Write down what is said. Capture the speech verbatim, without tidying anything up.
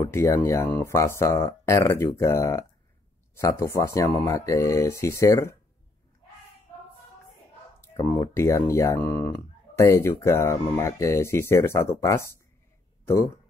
Kemudian yang fase R juga satu fasnya memakai sisir. Kemudian yang T juga memakai sisir satu pas. Tuh.